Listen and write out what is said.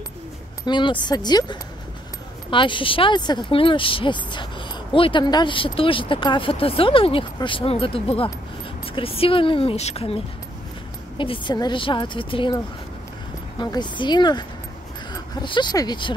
-1, а ощущается как -6. Ой, там дальше тоже такая фотозона у них в прошлом году была с красивыми мишками. Видите, наряжают витрину магазина. Хорошо, что я вечером.